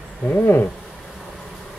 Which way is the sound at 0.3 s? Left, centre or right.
Left.